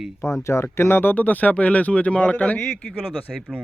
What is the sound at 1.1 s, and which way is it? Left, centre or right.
Speech, left.